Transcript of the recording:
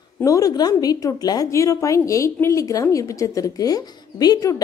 100 gram பீட்ரூட்டில் 0.8 milli gram இரும்புச்சத்து இருக்குது. Beetroot.